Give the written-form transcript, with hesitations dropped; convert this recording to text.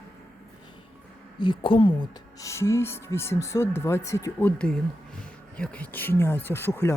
І комод 6821. Як відчиняється шухляда.